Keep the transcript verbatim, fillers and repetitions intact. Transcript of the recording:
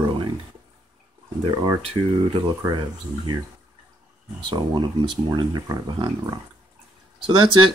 Burrowing. And there are two little crabs in here. I saw one of them this morning. They're probably behind the rock. So that's it.